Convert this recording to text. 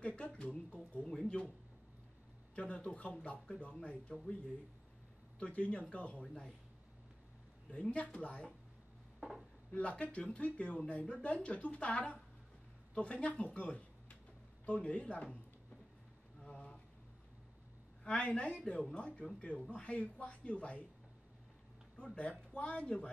Cái kết luận của Nguyễn Du. Cho nên tôi không đọc cái đoạn này cho quý vị. Tôi chỉ nhân cơ hội này để nhắc lại là cái chuyện Thúy Kiều này nó đến cho chúng ta đó. Tôi phải nhắc một người. Tôi nghĩ rằng ai nấy đều nói chuyện Kiều nó hay quá như vậy, nó đẹp quá như vậy.